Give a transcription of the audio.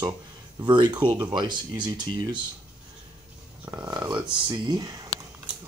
So very cool device, easy to use. Let's see.